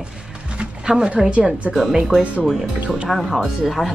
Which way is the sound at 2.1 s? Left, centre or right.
Centre.